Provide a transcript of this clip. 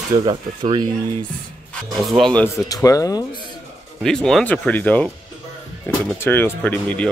Still got the threes, as well as the 12s. These ones are pretty dope. I think the material's pretty mediocre.